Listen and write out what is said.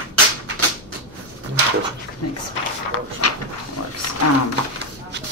Thanks. Works.